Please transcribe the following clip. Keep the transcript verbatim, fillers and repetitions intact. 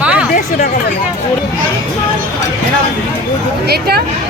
দেড়শো টাকা বলে। এটা।